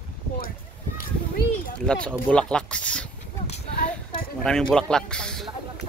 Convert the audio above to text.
Lots of bulaklaks. Maraming bulaklaks.